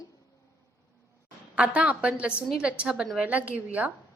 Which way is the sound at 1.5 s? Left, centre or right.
Centre.